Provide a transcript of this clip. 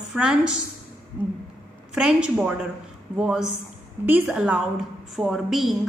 French border was disallowed for being.